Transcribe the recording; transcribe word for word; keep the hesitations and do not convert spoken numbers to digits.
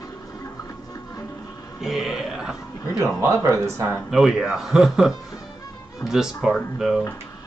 Yeah. We're doing a lot better this time. Oh yeah. This part though.